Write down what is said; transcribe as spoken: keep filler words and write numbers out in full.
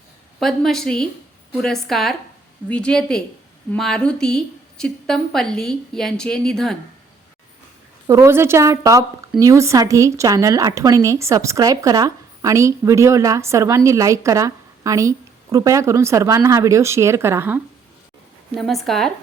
पद्मश्री पुरस्कार विजेते मारुती चित्तमपल्ली यांचे निधन. रोजच्या टॉप न्यूजसाठी चॅनल आठवणीने सबस्क्राईब करा आणि व्हिडिओला सर्वांनी लाईक करा आणि कृपया करून सर्वांना हा व्हिडिओ शेअर करा. हां, नमस्कार.